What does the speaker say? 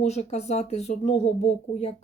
Може казати з одного боку, як